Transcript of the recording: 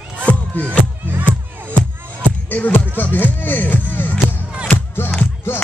Funky. Everybody clap your hands. Clap, clap, clap.